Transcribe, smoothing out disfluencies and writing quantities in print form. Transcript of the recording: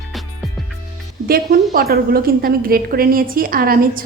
দেখুন পটলগুলো কিন্তু আমি গ্রেট করে নিয়েছি, আর আমি